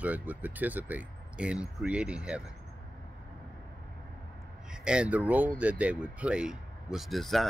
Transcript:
Earth would participate in creating heaven. And the role that they would play was designed.